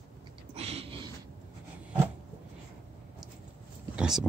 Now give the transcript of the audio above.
Dah.